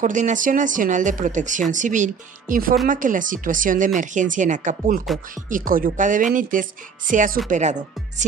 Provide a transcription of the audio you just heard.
Coordinación Nacional de Protección Civil informa que la situación de emergencia en Acapulco y Coyuca de Benítez se ha superado.